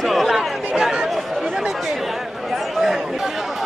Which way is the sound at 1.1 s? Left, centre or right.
Centre.